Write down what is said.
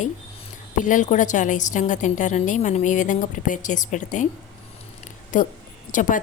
పిల్లలు కూడా చాలా ఇష్టంగా తింటారండి మనం ఈ విధంగా ప్రిపేర్ చేసి పెడితే. చపాతీ.